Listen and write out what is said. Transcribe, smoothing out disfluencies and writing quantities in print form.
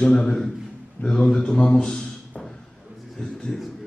A ver de dónde tomamos.